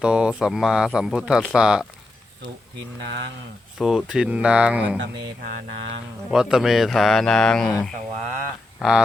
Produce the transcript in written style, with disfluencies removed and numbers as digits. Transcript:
โต สัมมาสัมพุทธัสสะ สุทินนัง สุทินนัง วัตเมธานัง วัตเมธานัง อาสวะ อา